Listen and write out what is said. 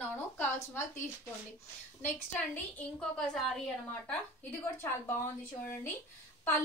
కావాల్సిన వాళ్ళు తీసుకోండి. నెక్స్ట్ అండి ఇంకొక సారీ అనమాట. ఇది కూడా చాలా బాగుంది చూడండి. పళ్ళు.